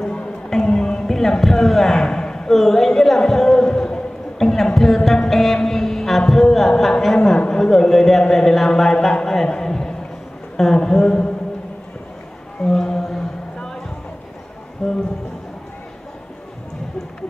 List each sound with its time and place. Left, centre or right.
0.0 s music: centre
3.6 s a sound: centre
5.3 s speech: centre
7.3 s a man's voice: centre
12.7 s a sound: centre
14.8 s speech: centre